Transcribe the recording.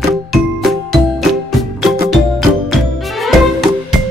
(no speech)